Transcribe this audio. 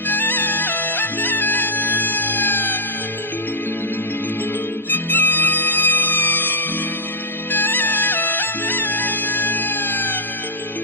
(no speech)